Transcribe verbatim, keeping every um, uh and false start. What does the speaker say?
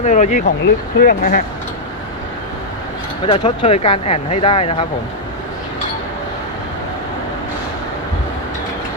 โนโลยีของเครื่องนะฮะ มันจะชดเชยการแอ่นให้ได้นะครับผม